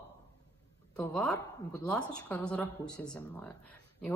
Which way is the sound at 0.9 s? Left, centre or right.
Centre.